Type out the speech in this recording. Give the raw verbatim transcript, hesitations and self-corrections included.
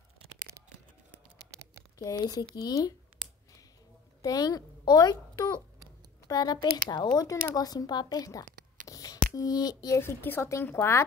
Que é esse aqui. Tem oito para apertar, oito negocinho para apertar. E, e esse aqui só tem quatro.